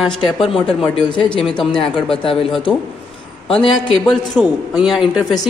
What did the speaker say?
Stepper motor module છે, જે મેં તમને આગળ બતાવેલ હતું, અને આ કેબલ થ્રુ અહીંયા ઇન્ટરફેસિંગ.